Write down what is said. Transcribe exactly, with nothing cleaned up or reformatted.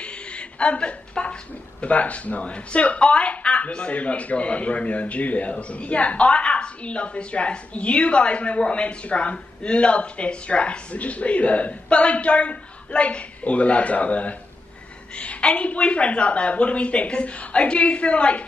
Um, but back's really The back's nice. So I absolutely... Look like you're about to go on like Romeo and Juliet or something. Yeah, I absolutely love this dress. You guys, when I wore it on my Instagram, loved this dress. Is it just me then? But like, don't, like... All the lads out there. Any boyfriends out there, what do we think? Because I do feel like